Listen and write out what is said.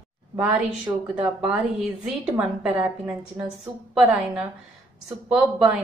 ಬಾರಿ ಶೋಕುದ ಬಾರಿ ಈಸಿಟ್ ಮನ್ಪೆರಾಪಿನಂಚಿನ super ಆಯ್ನ superb ಆಯ್ನ.